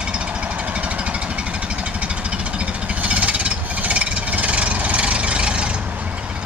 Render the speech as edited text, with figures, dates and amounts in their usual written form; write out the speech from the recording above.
(no speech)